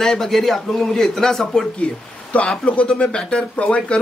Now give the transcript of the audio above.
बगैर ही आप लोगों ने मुझे इतना सपोर्ट किए, तो आप लोग को तो मैं बेटर प्रोवाइड करूँ।